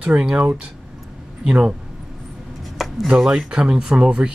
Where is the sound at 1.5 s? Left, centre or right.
Right.